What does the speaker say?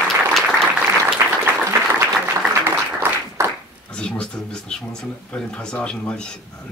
Also ich musste ein bisschen schmunzeln bei den Passagen, weil ich an